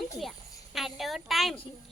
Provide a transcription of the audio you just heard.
At a time.